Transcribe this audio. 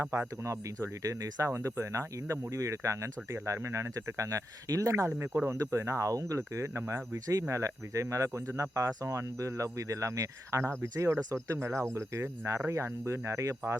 பார்த்துக்கணும் அப்படின்னு சொல்லிட்டு நிஷா வந்து பார்த்தீங்கன்னா இந்த முடிவு எடுக்கிறாங்கன்னு சொல்லிட்டு எல்லாருமே நினச்சிட்டு இருக்காங்க. இல்லைனாலுமே கூட வந்து பார்த்தீங்கன்னா அவங்களுக்கு நம்ம விஜய் மேலே கொஞ்சம் தான் பாசம், அன்பு, லவ் இது எல்லாமே. ஆனால் விஜயோட சொத்து மேலே அவங்களுக்கு நிறைய அன்பு, நிறைய பாசம்.